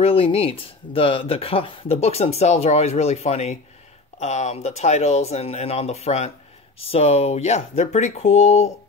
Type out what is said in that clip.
Really neat. The books themselves are always really funny. The titles and on the front. So yeah, they're pretty cool.